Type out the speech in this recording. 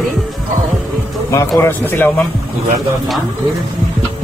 Mga corals na sila, ma'am.